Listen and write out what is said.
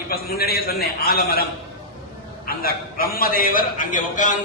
இப்ப முன்னாடியே சொன்னேன், ஆலமரம். அந்த பிரம்மதேவர் அங்கே உட்கார்ந்து.